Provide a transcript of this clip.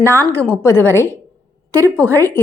4:30 வரை. திருப்புகழ்.